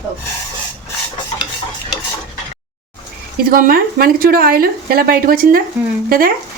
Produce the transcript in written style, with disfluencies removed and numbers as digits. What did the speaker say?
ఇదిగోమ్మా మనకి చూడు ఆయిల్ ఎలా బయటకు వచ్చిందా కదా.